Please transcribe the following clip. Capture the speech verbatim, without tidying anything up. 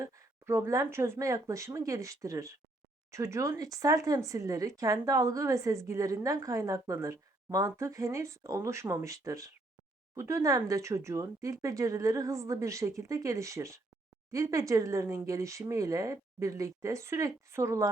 Problem çözme yaklaşımı geliştirir. Çocuğun içsel temsilleri kendi algı ve sezgilerinden kaynaklanır. Mantık henüz oluşmamıştır. Bu dönemde çocuğun dil becerileri hızlı bir şekilde gelişir. Dil becerilerinin gelişimiyle birlikte sürekli sorular.